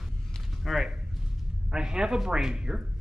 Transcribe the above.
All right, I have a brain here.